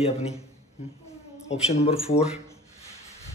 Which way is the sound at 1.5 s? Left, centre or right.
Centre.